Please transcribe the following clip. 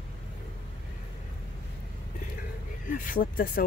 I'm gonna flip this